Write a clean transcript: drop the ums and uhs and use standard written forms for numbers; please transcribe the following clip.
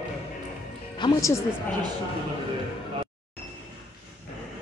How much is this bag?